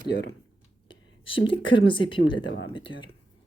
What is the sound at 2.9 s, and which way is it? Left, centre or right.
Speech, left.